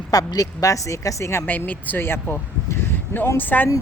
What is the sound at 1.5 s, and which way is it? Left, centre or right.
Speech, left.